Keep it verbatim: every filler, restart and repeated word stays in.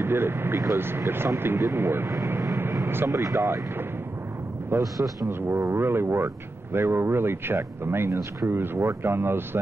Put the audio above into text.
Did it because if something didn't work, somebody died. Those systems were really worked. They were really checked. The maintenance crews worked on those things.